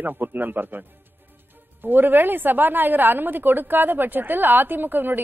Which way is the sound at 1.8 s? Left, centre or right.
Right.